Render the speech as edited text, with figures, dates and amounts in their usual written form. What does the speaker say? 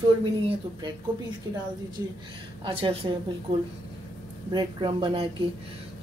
भी नहीं है तो ब्रेड को पीस के डाल दीजिए अच्छे से, बिल्कुल ब्रेड क्रम्ब बना के।